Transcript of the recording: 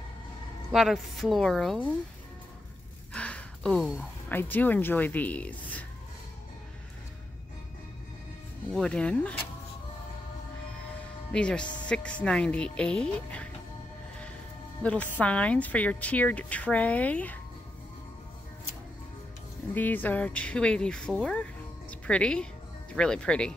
A lot of floral. Oh, I do enjoy these. Wooden. These are $6.98. Little signs for your tiered tray. These are $2.84. It's pretty. It's really pretty.